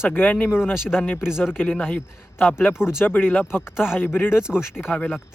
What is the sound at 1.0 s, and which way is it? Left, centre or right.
Speech, left.